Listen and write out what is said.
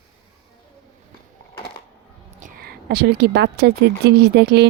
আসলে কি বাচ্চাদের জিনিস দেখলে।